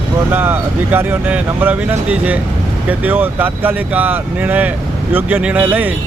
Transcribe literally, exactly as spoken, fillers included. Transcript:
ના અધિકારીઓને નમ્ર વિનંતી છે કે તેઓ તાત્કાલિક આ નિર્ણય, યોગ્ય નિર્ણય લઈ.